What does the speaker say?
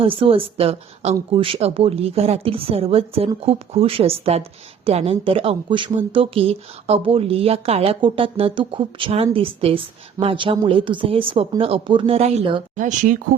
हसू असतं. अंकुश, अबोली, घरातील सर्वच जण खूप खुश असतात. त्यानंतर अंकुश म्हणतो की अबोली, या काळ्या कोटातनं तू खूप छान दिसतेस. माझ्यामुळे तुझं हे स्वप्न अपूर्ण राहिलं, ह्याशी खूप.